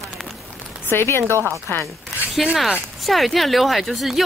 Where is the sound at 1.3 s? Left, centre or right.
Right.